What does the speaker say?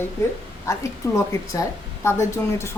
টাইপের আর একটু লকেট চায়, তাদের জন্য এটা।